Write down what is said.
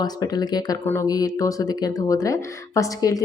ಹಾಸ್ಪಿಟಲ್ಗೆ ಕರ್ಕೊಂಡೋಗಿ ತೋರ್ಸೋದಕ್ಕೆ ಅಂತ ಹೋದರೆ ಫಸ್ಟ್ ಕೇಳ್ತಿದ್ದು.